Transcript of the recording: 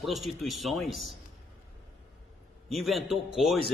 Prostituições. Inventou coisa.